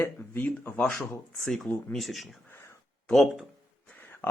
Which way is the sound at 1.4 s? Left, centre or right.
Centre.